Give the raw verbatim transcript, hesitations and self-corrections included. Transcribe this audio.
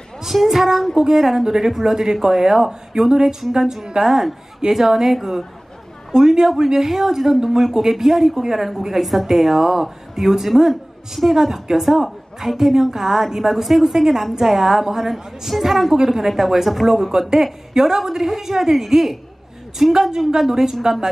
신사랑고개라는 노래를 불러드릴 거예요. 요 노래 중간중간 예전에 그 울며 불며 헤어지던 눈물고개 미아리고개라는 고개가 있었대요. 근데 요즘은 시대가 바뀌어서 갈 테면 가, 니 말고 세고 센 게 남자야 뭐 하는 신사랑고개로 변했다고 해서 불러볼 건데, 여러분들이 해주셔야 될 일이 중간중간 노래 중간마다.